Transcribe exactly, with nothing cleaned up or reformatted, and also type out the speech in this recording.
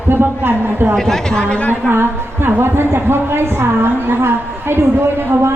เพื่อป้องกันอันตรายจากช้างนะคะหากว่าท่านจะเข้าใกล้ช้างนะคะ ให้ดูด้วยนะคะว่า